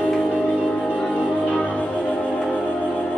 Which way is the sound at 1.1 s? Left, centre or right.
Left.